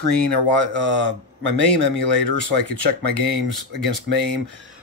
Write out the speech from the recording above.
Screen or my MAME emulator so I could check my games against MAME.